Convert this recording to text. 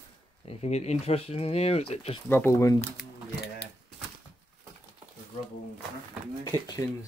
Anything interesting in here? Is it just rubble and Yeah. Rubble and crap, isn't it? Kitchen?